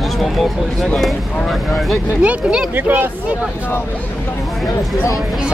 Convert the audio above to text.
Just one more, please, Nick. Nick, Nick, Nick, Nick.